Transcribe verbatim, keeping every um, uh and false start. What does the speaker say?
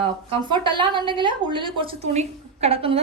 Comfort അല്ല എന്നുണ്ടെങ്കിൽ ഉള്ളിൽ കുറച്ച് തുണി കിടക്കുന്നത്.